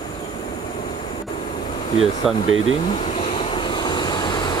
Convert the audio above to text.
He is sunbathing.